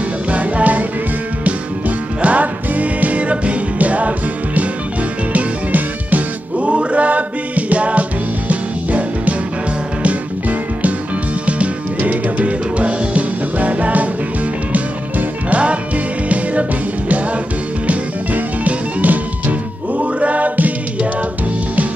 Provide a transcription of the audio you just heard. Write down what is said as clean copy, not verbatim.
Malari Atira biyabi Urabiyabi Galunama Ega birua malari Atira biyabi Urabiyabi.